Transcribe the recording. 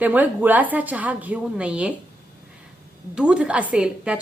त्यामुळे गुळाचा चहा घेऊ नये. दूध असेल त्या.